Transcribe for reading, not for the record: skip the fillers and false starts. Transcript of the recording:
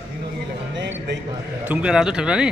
तुम करा दो ठकुरानी।